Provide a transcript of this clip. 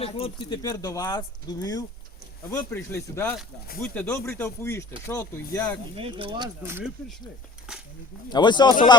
Хлопці, тепер до вас, домів. А ви прийшли сюди, будьте добрі та оповіжте, що тут, як. Ми до вас домів прийшли. А ви з цього села?